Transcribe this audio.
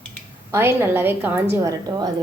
Oil நல்லாவே காஞ்சி வரட்டும். அது.